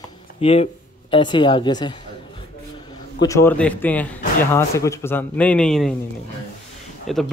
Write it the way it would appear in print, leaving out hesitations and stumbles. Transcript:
ये ऐसे ही आगे से कुछ और देखते हैं, यहाँ से कुछ पसंद। नहीं नहीं नहीं नहीं नहीं, ये तो।